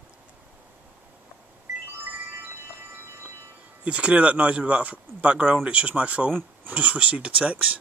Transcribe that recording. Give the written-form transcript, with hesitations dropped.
If you can hear that noise in the background, it's just my phone. Just received a text.